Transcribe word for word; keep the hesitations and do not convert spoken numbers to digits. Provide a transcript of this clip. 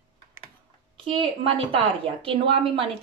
Ki manitaria, kinua mi manitaria.